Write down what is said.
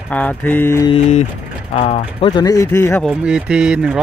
RT โอ้ยตัวนี้ ET ครับผม ET